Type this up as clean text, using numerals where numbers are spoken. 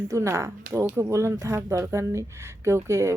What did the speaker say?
কিন্তু না, তো ওকে বললাম থাক, দরকার নেই কেউকে।